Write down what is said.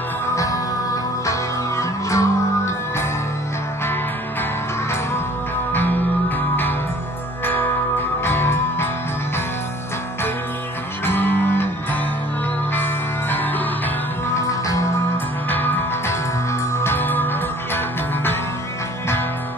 (no speech)